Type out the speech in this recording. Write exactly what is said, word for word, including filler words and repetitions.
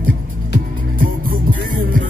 På kokain.